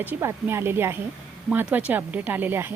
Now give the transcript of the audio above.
बातमी आलेली आहे, महत्त्वाचे अपडेट आलेले आहे.